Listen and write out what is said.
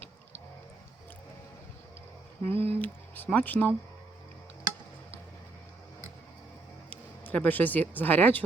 Смачно. Треба щось з гарячого.